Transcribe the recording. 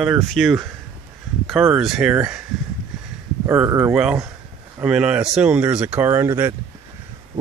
Another few cars here, or well, I mean, I assume there's a car under that.